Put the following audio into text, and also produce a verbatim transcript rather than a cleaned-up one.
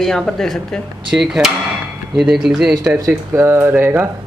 यहाँ पर देख सकते हैं। ठीक है, ये देख लीजिए इस टाइप से रहेगा।